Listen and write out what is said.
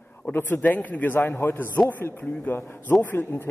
Oder zu denken, wir seien heute so viel klüger, so viel intelligenter.